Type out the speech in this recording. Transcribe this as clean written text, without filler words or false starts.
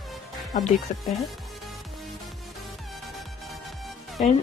आप देख सकते हैं। एंड।